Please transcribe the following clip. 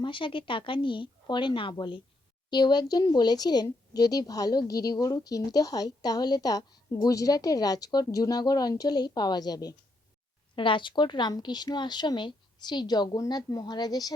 মাস আগে টাকা নিয়ে পরে না বলে। কেউ একজন বলেছিলেন, যদি ভালো গিরি গরু কিনতে হয় তাহলে তা গুজরাটের রাজকোট জুনাগড় অঞ্চলেই পাওয়া যাবে। রাজকোট রামকৃষ্ণ আশ্রমের শ্রী জগন্নাথ মহারাজের সাথে।